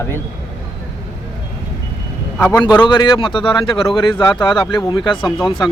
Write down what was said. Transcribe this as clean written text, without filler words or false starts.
लावेल. आपण घरोघरी, मतदारांच्या घरोघरी जात आहात, आपली भूमिका समजावून सांग.